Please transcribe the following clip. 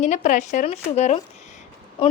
കുഞ്ഞിന് പ്രഷറും ഷുഗറും.